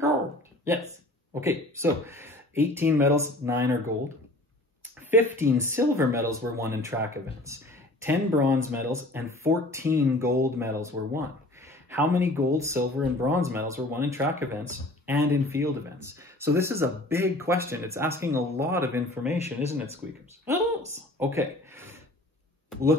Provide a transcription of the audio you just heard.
Gold. Yes. Okay, so 18 medals, 9 are gold. 15 silver medals were won in track events. 10 bronze medals and 14 gold medals were won. How many gold, silver, and bronze medals were won in track events and in field events? So this is a big question. It's asking a lot of information, isn't it, Squeakums? It is. Okay. Look.